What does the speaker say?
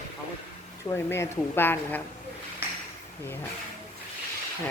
เขาช่วยแม่ถูบ้านครับ นี่ค่ะ